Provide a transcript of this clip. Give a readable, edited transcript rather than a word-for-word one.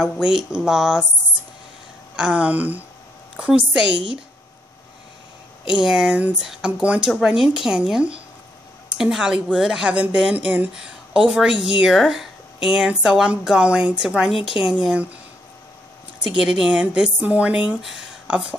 Weight loss crusade, and I'm going to Runyon Canyon in Hollywood. I haven't been in over a year, and so I'm going to Runyon Canyon to get it in. This morning, I've